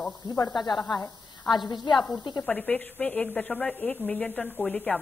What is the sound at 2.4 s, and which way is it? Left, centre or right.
A woman's voice, centre.